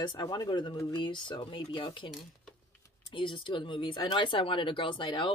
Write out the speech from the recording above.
I want to go to the movies, so maybe I can use this to go to the movies. I know I said I wanted a girls' night out.